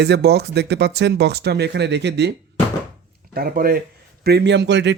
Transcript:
এই যে বক্স দেখতে পাচ্ছেন, বক্সটা আমি এখানে রেখে দিই। তারপরে প্রিমিয়াম কোয়ালিটির।